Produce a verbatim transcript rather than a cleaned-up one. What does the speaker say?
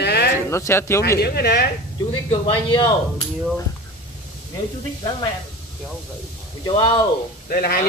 Nó sẽ thiếu điện. Chú thích cường bao nhiêu? Bao nhiêu? Nếu chú thích lãng mạn của châu Âu. Đây là hai.